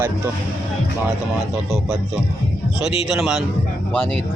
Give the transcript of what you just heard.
5 to. Mga to 2.5 to. So dito naman 1.8.